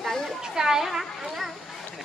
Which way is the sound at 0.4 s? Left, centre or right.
Centre.